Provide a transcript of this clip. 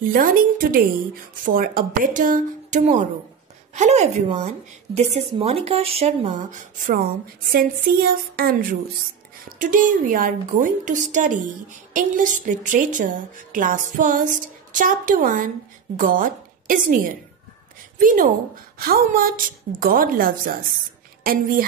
Learning today for a better tomorrow. Hello everyone, this is Monica Sharma from St. C.F. Andrews. Today we are going to study English Literature, Class 1st, Chapter 1, God is Near. We know how much God loves us and we